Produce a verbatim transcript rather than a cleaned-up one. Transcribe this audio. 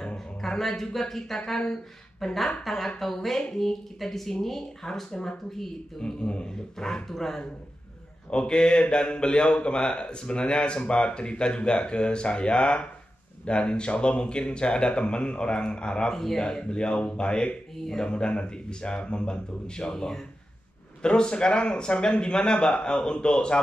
Karena juga kita kan pendatang atau W N I, kita di sini harus mematuhi itu Mm-mm, betul. peraturan. Oke, dan beliau sebenarnya sempat cerita juga ke saya, dan insya Allah mungkin saya ada teman orang Arab juga, Iya, iya. beliau baik, Iya. mudah-mudahan nanti bisa membantu insya Allah. Iya. Terus sekarang sampean gimana, Mbak, untuk